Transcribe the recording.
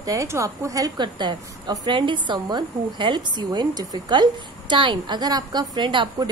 है जो आपको हेल्प करता है। A friend is someone who helps you in difficult time. अगर आपका फ्रेंड आपको